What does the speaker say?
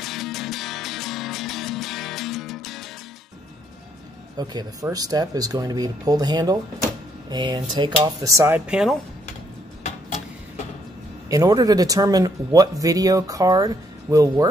Okay, the first step is going to be to pull the handle and take off the side panel. In order to determine what video card will work,